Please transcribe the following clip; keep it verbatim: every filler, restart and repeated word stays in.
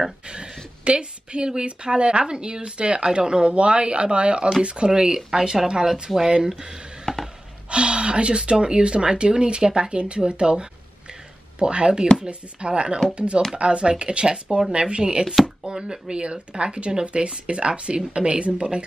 This P. Louise palette, I haven't used it. I don't know why I buy all these coloury eyeshadow palettes when I just don't use them. I do need to get back into it though. But how beautiful is this palette? And it opens up as like a chessboard and everything. It's unreal. The packaging of this is absolutely amazing. But like,